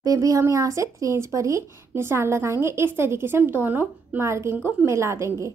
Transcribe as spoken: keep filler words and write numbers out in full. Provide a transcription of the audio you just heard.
पे भी हम यहाँ से थ्री इंच पर ही निशान लगाएंगे। इस तरीके से हम दोनों मार्किंग को मिला देंगे।